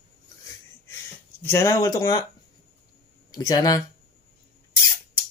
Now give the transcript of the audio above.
Bigsana, walto ko nga. Bigsana.